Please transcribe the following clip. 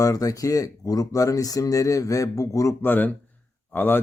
Grupların isimleri ve bu grupların